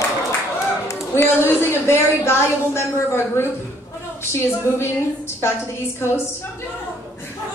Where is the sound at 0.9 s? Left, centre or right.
Left.